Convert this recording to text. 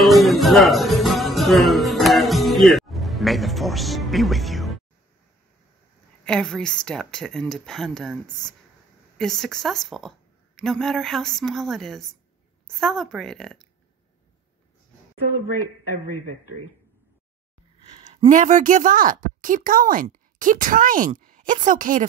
And love from that year. May the Force be with you. Every step to independence is successful, no matter how small it is. Celebrate it. Celebrate every victory. Never give up. Keep going. Keep trying. It's okay to